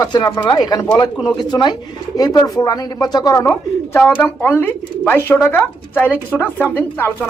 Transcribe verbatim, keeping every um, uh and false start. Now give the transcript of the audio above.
পাচ্ছেন আপনারা, এখানে বলার কোনো কিছু নাই। এই pair full running ডিম বাচ্চা করানো, চাওয়া দাম অনলি বাইশশো টাকা, চাইলে কিছুটা সামথিং আলোচনা।